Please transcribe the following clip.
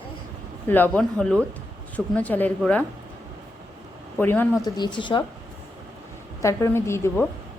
লবণ, হলুদ, শুকনো চালের গুঁড়া পরিমাণ মতো দিয়েছি সব। তারপর আমি দিয়ে দেবো।